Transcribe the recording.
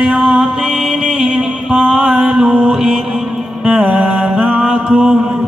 شياطينهم قالوا إنا معكم.